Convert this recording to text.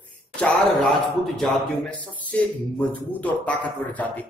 चार राजपूत जातियों में सबसे मजबूत और ताकतवर जाति।